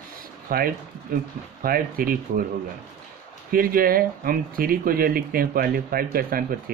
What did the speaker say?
5 5 3 4 होगा। फिर जो है हम 3 को जो लिखते हैं पहले 5 के स्थान पर 3।